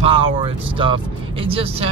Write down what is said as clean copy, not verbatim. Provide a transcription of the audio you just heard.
Power and stuff. It just